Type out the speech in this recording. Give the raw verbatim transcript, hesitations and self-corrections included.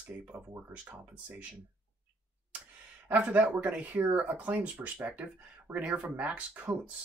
Of workers' compensation. After that, we're gonna hear a claims perspective. We're gonna hear from Max Kuntz.